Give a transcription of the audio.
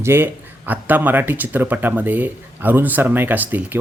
म्हणजे आत्ता मराठी चित्रपटामध्ये अरुण सरनाईक असतील किंवा.